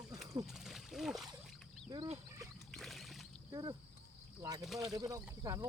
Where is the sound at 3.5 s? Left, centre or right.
Centre.